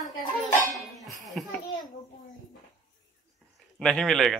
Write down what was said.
नहीं मिलेगा।